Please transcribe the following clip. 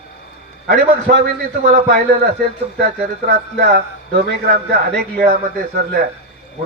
आणि मग स्वामींनी तुम्हाला पाहिलेलं असेल, तुमच्या चरित्रातल्या डोमेग्रामच्या अनेक लीळामध्ये सरल्या.